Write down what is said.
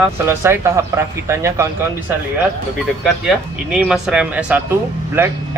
Selesai tahap perakitannya, kawan-kawan bisa lihat lebih dekat ya. Ini Mas Rem S1 Black.